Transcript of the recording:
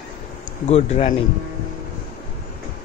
Good running.